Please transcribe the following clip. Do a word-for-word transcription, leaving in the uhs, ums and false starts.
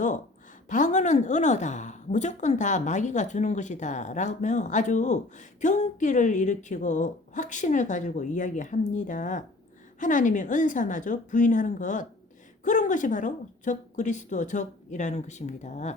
방언은 은어다. 무조건 다 마귀가 주는 것이다. 라며 아주 경기를 일으키고 확신을 가지고 이야기합니다. 하나님의 은사마저 부인하는 것. 그런 것이 바로 적그리스도 적이라는 것입니다.